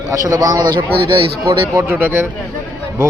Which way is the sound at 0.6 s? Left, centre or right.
Right.